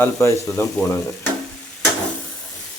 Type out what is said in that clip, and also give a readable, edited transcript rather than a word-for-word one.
பால் பாயசத்தில் தான் போனாங்க.